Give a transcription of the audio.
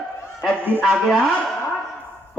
একদিন আগে আর।